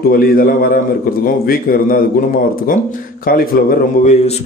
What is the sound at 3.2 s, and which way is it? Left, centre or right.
Speech, left.